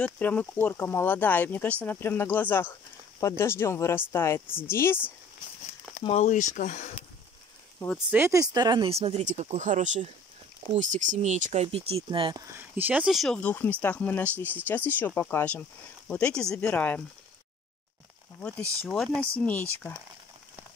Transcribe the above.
Прям и корка молодая. Мне кажется, она прям на глазах под дождем вырастает. Здесь малышка. Вот с этой стороны, смотрите, какой хороший кустик, семеечка аппетитная. И сейчас еще в двух местах мы нашли. Сейчас еще покажем. Вот эти забираем. Вот еще одна семеечка.